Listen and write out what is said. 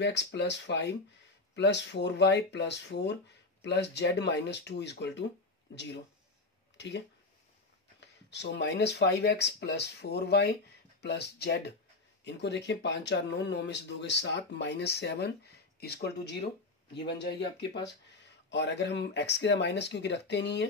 X plus 5 plus 4y plus 4 plus z minus 2 equal to 0, ठीक है। So minus 5x plus 4y plus z, इनको देखिए 5 4 9, 9 में से 2 गए 7, minus 7 equal to 0, ये बन जाएगी आपके पास। और अगर हम x के माइनस क्योंकि रखते नहीं है।